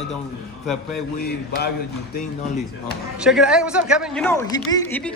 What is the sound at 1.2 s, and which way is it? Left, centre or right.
Speech, left.